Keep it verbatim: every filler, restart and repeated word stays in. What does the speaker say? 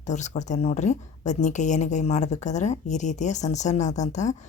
ತೋರಿಸ್ಕೊಡ್ತೇನೆ ನೋಡಿರಿ. ಬದ್ನಿಕಾಯಿ ಎಣ್ಣೆಗಾಯಿ ಮಾಡಬೇಕಾದ್ರೆ ಈ ರೀತಿಯ ಸಣ್ಣ ಸಣ್ಣ ಆದಂಥ.